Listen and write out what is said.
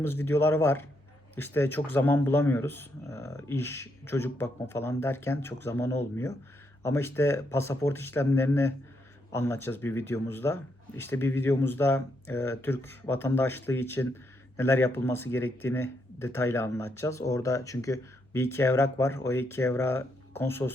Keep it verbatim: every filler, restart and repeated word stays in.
Videolar var. İşte çok zaman bulamıyoruz. Ee, İş, çocuk bakma falan derken çok zaman olmuyor. Ama işte pasaport işlemlerini anlatacağız bir videomuzda. İşte bir videomuzda e, Türk vatandaşlığı için neler yapılması gerektiğini detaylı anlatacağız. Orada çünkü bir iki evrak var. O iki evrağı konsolos